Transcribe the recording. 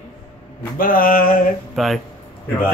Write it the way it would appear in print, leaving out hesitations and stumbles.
Bye. Bye. Bye.